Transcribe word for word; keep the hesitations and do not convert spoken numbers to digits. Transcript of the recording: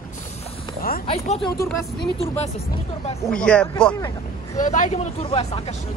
A? Aj spotujemo Turbo S, snimi Turbo S, snimi Turbo S. Ujeba. E, Daj idemo do Turbo S, Akaš.